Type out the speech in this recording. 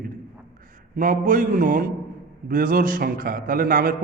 90 গুণন বেজোড় সংখ্যা, তাহলে নামের।